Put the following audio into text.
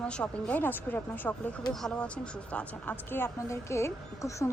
Shopping guide. আশা করি আপনারা সকলে খুবই ভালো আছেন, সুস্থ আছেন। আজকে আপনাদেরকে খুব সুন্দর।